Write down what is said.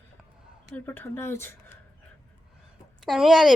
অল্প ঠান্ডা হয়েছে। আমি আর।